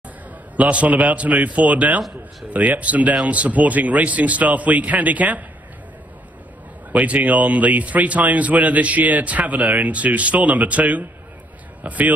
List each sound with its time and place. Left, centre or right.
0.6 s a man's voice: right
6.9 s a man's voice: right